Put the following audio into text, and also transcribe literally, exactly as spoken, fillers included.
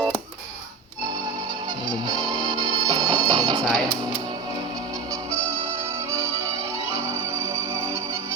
หลุม หลุมซ้ายนะ